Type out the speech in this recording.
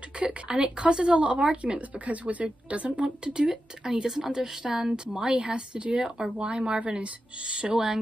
To cook. And it causes a lot of arguments because Wizard doesn't want to do it and he doesn't understand why he has to do it or why Marvin is so angry.